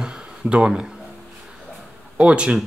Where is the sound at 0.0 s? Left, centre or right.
Centre.